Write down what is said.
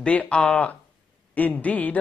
They are indeed